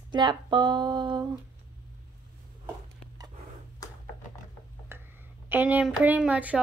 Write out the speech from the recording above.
Splatball. And then pretty much